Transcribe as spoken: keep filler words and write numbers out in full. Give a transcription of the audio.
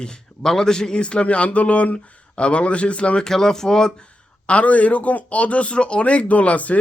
বাংলাদেশে ইসলামী আন্দোলন, বাংলাদেশে ইসলামী খেলাফত, আরও এরকম অজস্র অনেক দল আছে।